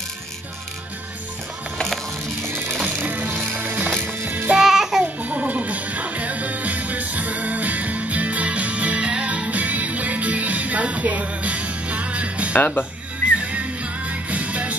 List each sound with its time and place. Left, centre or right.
2.4 s music: right
2.8 s music: right
4.6 s music: centre
5.0 s music: right
12.5 s speech: left
13.4 s music: right